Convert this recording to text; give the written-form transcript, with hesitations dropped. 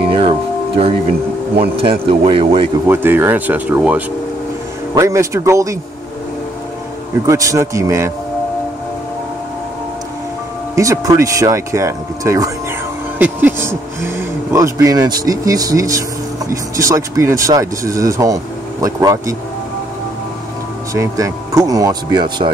They're even 1/10 the way awake of what their ancestor was. Right, Mr. Goldie? You're a good snooky, man. He's a pretty shy cat, I can tell you right now. He loves being in. He just likes being inside. This is his home, like Rocky. Same thing. Putin wants to be outside.